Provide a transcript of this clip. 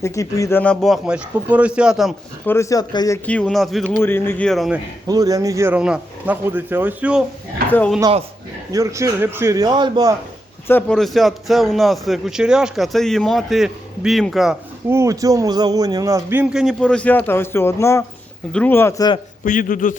Який поїде на Бахмач. По поросятам, поросятка, які у нас від Глорії Мігеровни. Глорія Мігеровна знаходиться ось. Це у нас Йоркшир, Гепшир і Альба. Це поросят, це у нас кучеряшка, це її мати Бімка. У цьому загоні у нас бімкині поросята, ось одна, друга, це поїду до.